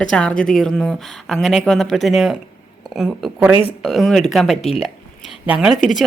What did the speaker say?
Charge തീർന്നു. അങ്ങനെയൊക്കെ വന്നപ്പോഴത്തേന് കുറേ ഒന്നും എടുക്കാൻ പറ്റിയില്ല. ഞങ്ങൾ തിരിച്ച്.